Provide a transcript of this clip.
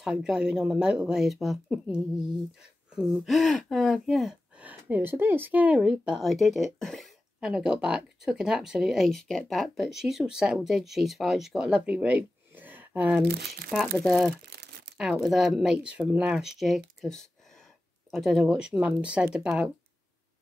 Time driving on the motorway as well. Yeah, it was a bit scary, but I did it. And I got back. Took an absolute age to get back, but she's all settled in. She's fine. She's got a lovely room. She's back with her, out with her mates from last year, because I don't know what Mum said about